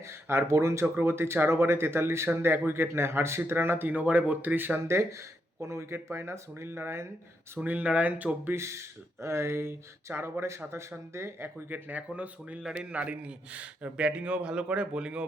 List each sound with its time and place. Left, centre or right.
0.1 s speech: right
7.6 s speech: centre
8.5 s a man's voice: right; by 15.2 s centre